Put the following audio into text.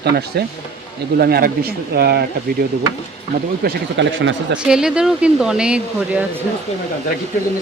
আসছে, এগুলো আমি আরেকদিন একটা ভিডিও দেবো। আমাদের ওই পাশে কিছু কালেকশন আছে। ছেলেদেরও কিন্তু অনেক ঘড়ি আছে। যারা গিফটের জন্য।